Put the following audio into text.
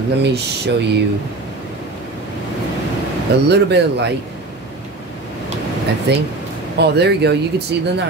Let me show you a little bit of light, I think. Oh, there you go. You can see the